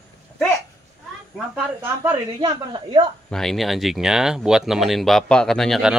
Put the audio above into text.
Teh, ngampar ngampar ininya ngampar iya. Nah, ini anjingnya buat nemenin bapak katanya karena